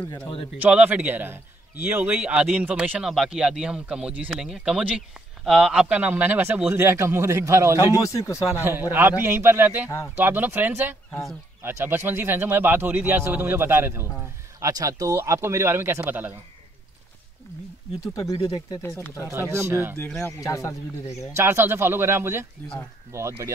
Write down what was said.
14 feet गहरा है। ये हो गई आधी इन्फॉर्मेशन और बाकी आधी हम कमोद जी से लेंगे। कमोद जी, आपका नाम मैंने वैसे बोल दिया है कमोद एक बार ऑलरेडी। कमोद सिंह कुशवाहा नाम है। आप भी यहीं पर रहते हैं? हाँ। तो आप दोनों फ्रेंड्स हैं? हाँ। अच्छा, बचपन से फ्रेंड्स हैं। मुझे बात हो रही थी आज सुबह, तो मुझे बता रहे थे वो। हाँ। अच्छा, तो आपको मेरे बारे में कैसे पता लगा? यूट्यूब पे वीडियो देखते थे। 4 साल से हम देख रहे हैं आपको। 4 साल से वीडियो देख रहे हैं। 4 साल से फॉलो कर रहे हैं आप मुझे? बहुत बढ़िया।